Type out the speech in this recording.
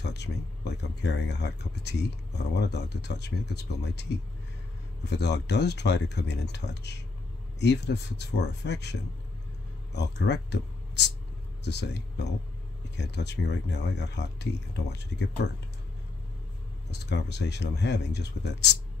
Touch me, like I'm carrying a hot cup of tea. I don't want a dog to touch me, I could spill my tea. If a dog does try to come in and touch, even if it's for affection, I'll correct him to say, no, you can't touch me right now, I got hot tea. I don't want you to get burned. That's the conversation I'm having just with that.